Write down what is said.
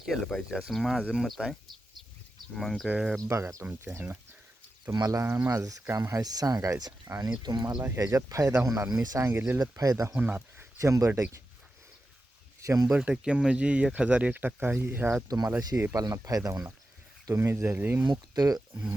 केलं पाहिजे असं माझं मत आहे. मग बघा तुमच्या ह्यानं, तुम्हाला माझं काम आहे सांगायचं आणि तुम्हाला ह्याच्यात फायदा होणार, मी सांगितलेल्यात फायदा होणार 100%. 100% म्हणजे 1001% ह्या तुम्हाला शेळीपालनात फायदा होणार. तुम्ही जरी मुक्त.